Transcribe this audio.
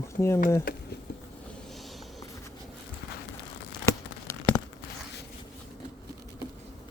Zamkniemy.